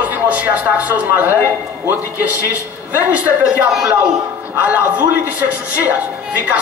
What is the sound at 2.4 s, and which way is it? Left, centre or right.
Speech, right.